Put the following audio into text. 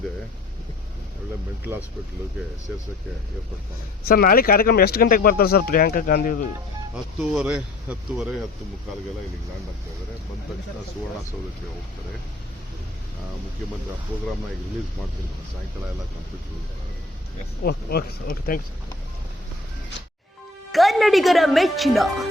ಇದೆ. ಒಳ್ಳೆ ಮೆಂಟಲ್ ಹಾಸ್ಪಿಟ್ಲಿಗೆ ಸೇರ್ಸೋಕ್ಕೆ ಏರ್ಪಾಡು ಮಾಡೋಣ. ಸರ್, ನಾಳೆ ಕಾರ್ಯಕ್ರಮ ಎಷ್ಟು ಗಂಟೆಗೆ ಬರ್ತಾರೆ ಸರ್ ಪ್ರಿಯಾಂಕಾ ಗಾಂಧಿ ಅವರು? 10:30, 10:30, 10:45ಗೆಲ್ಲ ಇಲ್ಲಿಗೆ ಲ್ಯಾಂಡ್ ಆಗ್ತಾ ಇದ್ದಾರೆ. ಬಂದ ತಕ್ಷಣ ಸುವರ್ಣಸೌಧಕ್ಕೆ ಹೋಗ್ತಾರೆ. ಮುಖ್ಯಮಂತ್ರಿ ಆ ಪ್ರೋಗ್ರಾಮ್ನ ಈಗ ರಿಲೀಸ್ ಮಾಡ್ತೀನಿ ನಾನು. ಸಾಯಂಕಾಲ ಎಲ್ಲ complete release. Okay sir, okay, thank you sir. ಕನ್ನಡಿಗರ ಮೆಚ್ಚಿನ.